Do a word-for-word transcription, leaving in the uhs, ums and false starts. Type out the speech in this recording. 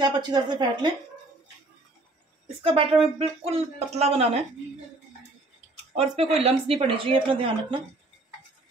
आप अच्छी तरह से फेंट लें। इसका बैटर हमें बिल्कुल पतला बनाना है और इसमें कोई लम्स नहीं पड़नी चाहिए, अपना ध्यान रखना।